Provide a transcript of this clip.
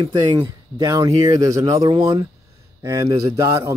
Same thing down here, there's another one, and there's a dot on